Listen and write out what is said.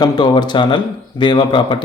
Welcome to our channel Deva Property.